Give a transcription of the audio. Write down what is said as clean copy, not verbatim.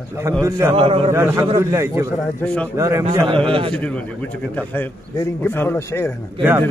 الحمد لله، لا الحمد لله يجيب لا راه مليح. سيدي الولي وجهك انت خير. دايرين قمح ولا شعير هنا؟ لا.